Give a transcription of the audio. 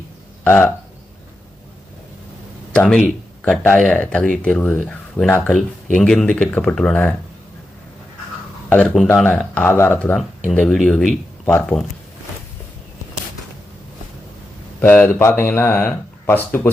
அ தமிழ் கட்டாய தகுதித் தேர்வு வினாக்கள் எங்கிருந்து கேட்கப்பட்டுள்ளன, அதற்குண்டான ஆதாரத்துடன் இந்த வீடியோவில் பார்ப்போம். இப்போ இது பார்த்தீங்கன்னா ஃபஸ்ட்டு.